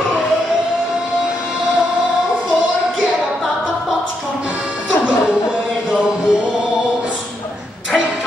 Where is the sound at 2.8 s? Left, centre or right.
Centre.